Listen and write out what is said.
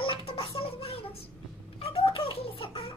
Lactobacillus virus. I do calculus.